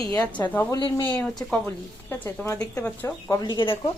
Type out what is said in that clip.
আচ্ছা, ধবলির মেয়ে হচ্ছে কবলি, ঠিক আছে? তোমরা দেখতে পাচ্ছ কবলিকে দেখো।